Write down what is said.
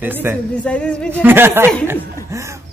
This time. Beside this video.